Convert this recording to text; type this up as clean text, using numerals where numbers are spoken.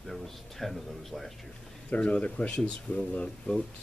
There was 10 of those last year. If there are no other questions, we'll vote.